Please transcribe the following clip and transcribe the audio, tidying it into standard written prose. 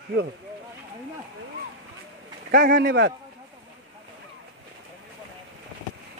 यो कहाँ खाने भात?